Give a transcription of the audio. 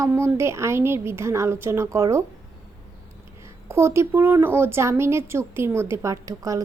সম্বন্ধে আইনের বিধান আলোচনা করো। ক্ষতিপূরণ ও জামিনের চুক্তির মধ্যে পার্থক্য।